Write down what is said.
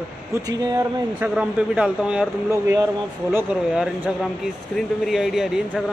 कुछ चीज़ें यार मैं इंस्टाग्राम पे भी डालता हूँ यार, तुम लोग यार वहाँ फॉलो करो यार। इंस्टाग्राम की स्क्रीन पे मेरी आईडी आ रही है, इंस्टाग्राम।